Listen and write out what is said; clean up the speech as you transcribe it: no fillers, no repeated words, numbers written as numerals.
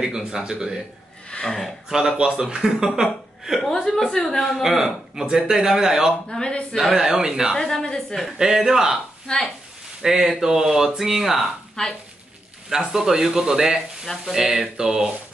君3食で体壊すと思う。壊しますよね、あんなの。うん、もう絶対ダメだよ。ダメです。ダメだよみんな。絶対ダメです。では、はい。次がラストということで、ラストです。